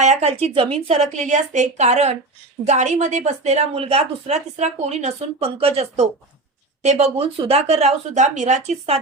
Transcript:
पायाखालची जमीन सरकलेली असते, कारण गाडीमध्ये बसलेला मुलगा दुसरा तिसरा कोणी नसून पंकज असतो. ते बघून सुधाकर राव सुद्धा मीराचीच साथ.